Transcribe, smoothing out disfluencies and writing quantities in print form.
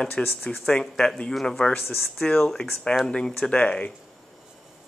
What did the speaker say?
Scientists who think that the universe is still expanding today.